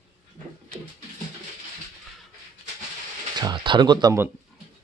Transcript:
자, 다른 것도 한번.